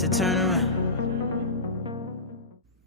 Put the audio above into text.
To turn around.